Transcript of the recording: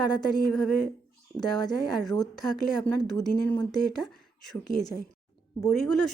তাড়াতাড়ি এভাবে দেওয়া যায়, আর রোদ থাকলে আপনার দুদিনের মধ্যে এটা শুকিয়ে যায়। বড়িগুলো।